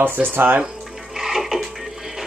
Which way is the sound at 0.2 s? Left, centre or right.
Right.